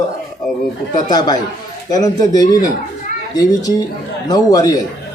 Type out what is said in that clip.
प्रताप आहे. त्यानंतर देवीची 9 वारी आहे.